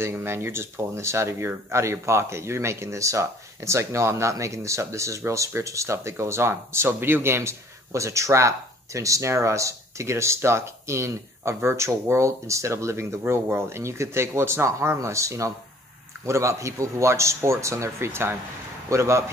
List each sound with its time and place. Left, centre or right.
0.0 s speech: right
13.2 s speech: right